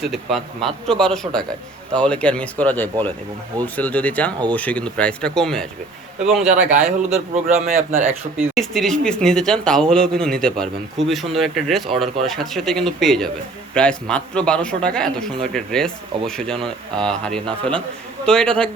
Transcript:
যদি পান মাত্র 1200 টাকায়, তাহলে কি আর মিস করা যায় বলেন? এবং হোলসেল যদি চান অবশ্যই কিন্তু প্রাইসটা কমে আসবে। এবং যারা গায়ে হলুদের প্রোগ্রামে আপনার 100 পিস 30 পিস নিতে চান তাহলেও কিন্তু নিতে পারবেন। খুবই সুন্দর একটা ড্রেস, অর্ডার করার সাথে সাথে কিন্তু পেয়ে যাবেন। প্রাইস মাত্র 1200 টাকা। এত সুন্দর একটা ড্রেস অবশ্যই যেন হারিয়ে না ফেলেন। তো এটা থাকবে।